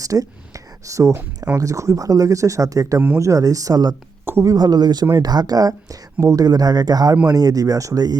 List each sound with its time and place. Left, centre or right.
0.0 s a sound: right
1.5 s speech: right
4.4 s speech: right